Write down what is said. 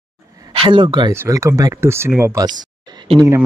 Hello guys, welcome back to Cinema Buzz. இன்றைக்கி நம்ம